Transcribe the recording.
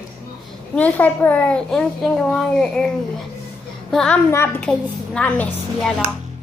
Newspaper or anything around your area. But I'm not, because this is not messy at all.